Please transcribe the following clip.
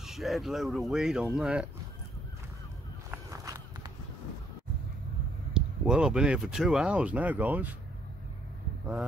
Shed load of weed on that. Well, I've been here for 2 hours now, guys.